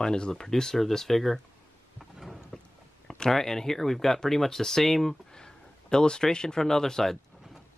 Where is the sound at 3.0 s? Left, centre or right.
Centre.